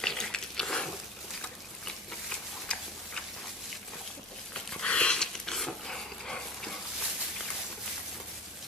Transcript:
(no speech)